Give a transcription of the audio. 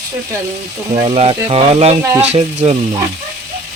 কলা খাওয়ালাম কিসের জন্য?